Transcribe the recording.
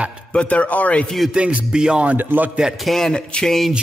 But there are a few things beyond luck that can change